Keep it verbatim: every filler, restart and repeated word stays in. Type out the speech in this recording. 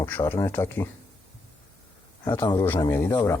Czarny taki. A tam różne mieli. Dobra.